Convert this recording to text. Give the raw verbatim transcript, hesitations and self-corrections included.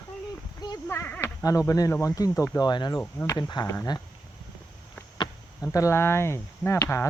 รีบรีบมา อาโรบเน่ระวังกิ้งตกดอยนะลูกนั่นเป็นผานะ อันตรายหน้าผา